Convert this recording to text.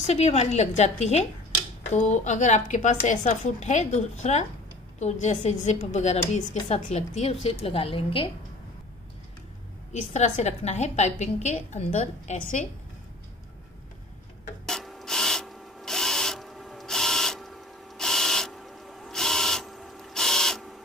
से भी हमारी लग जाती है। तो अगर आपके पास ऐसा फुट है दूसरा, तो जैसे जिप वगैरह भी इसके साथ लगती है उसे लगा लेंगे। इस तरह से रखना है पाइपिंग के अंदर ऐसे।